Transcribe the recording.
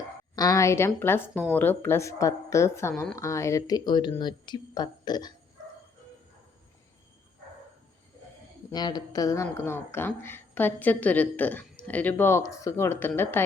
1000 + 100 + 10 = 1110. ഇനി അടുത്തത് നമുക്ക് നോക്കാം. പച്ചത്തുരുത്ത്. ഒരു ബോക്സ് കൊടുത്തിട്ടുണ്ട്.